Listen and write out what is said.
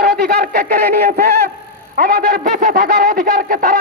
অধিকারকে কেড়ে নিয়েছে, আমাদের বেঁচে থাকার অধিকারকে তারা।